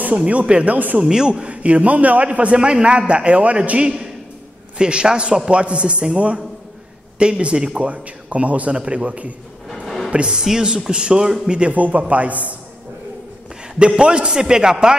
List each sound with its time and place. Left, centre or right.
0.0 s speech: right
0.7 s a man's voice: right
1.0 s speech: centre
9.7 s music: centre
10.1 s speech: centre
11.7 s speech: right
13.7 s speech: right